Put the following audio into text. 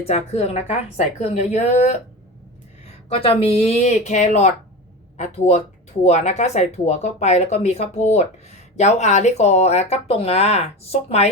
จากเครื่องนะคะ ใส่เครื่องเยอะๆ ก็จะมีแครอท ถั่วนะคะ ใส่ถั่วเข้าไปแล้วก็มีข้าวโพด 有啊呢個急凍啊粟米。